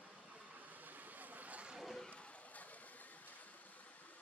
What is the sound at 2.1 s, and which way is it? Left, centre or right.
Vehicle, left.